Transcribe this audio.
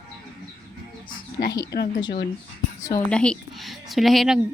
Lahi ra gajud. So lahi ra.